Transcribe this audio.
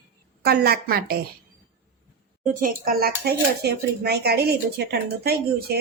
કલાક માટે. છે 1 કલાક થઈ ગયો છે, ફ્રીજમાં કાઢી લીધું છે, ઠંડુ થઈ ગયું છે.